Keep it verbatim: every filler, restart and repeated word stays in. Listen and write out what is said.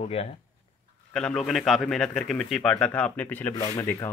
हो गया है। कल हम लोगों ने काफ़ी मेहनत करके मिट्टी पाटा था, आपने पिछले ब्लॉग में देखा।